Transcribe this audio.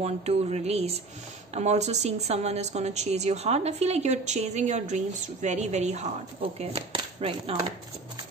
Want to release. I'm also seeing someone is going to chase you hard. I feel like you're chasing your dreams very, very hard, okay, right now.